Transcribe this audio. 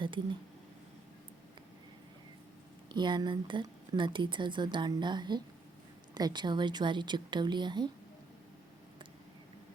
पद्धतीने. यानंतर नथीचा जो दांडा आहे त्याच्यावर ज्वारी चिकटवली आहे.